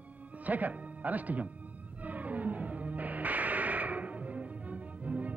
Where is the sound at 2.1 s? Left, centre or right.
Right.